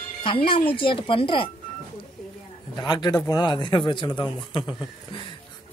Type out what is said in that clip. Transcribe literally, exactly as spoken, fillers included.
கண்ணா மூச்சியாட்டு பண்ற. டாக்டர்கிட்ட போனாலும் அதே பிரச்சனை தான்மா.